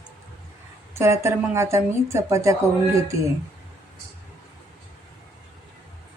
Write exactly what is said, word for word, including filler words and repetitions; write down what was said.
चला तर मग आता मी चपात्या करून घेते.